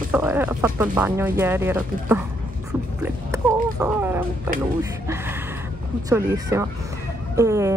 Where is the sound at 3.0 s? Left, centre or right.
Centre.